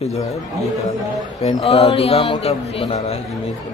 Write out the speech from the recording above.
जो है ये करा रहा है, पेंट का दुर्गा माँ का बना रहा है इमेज।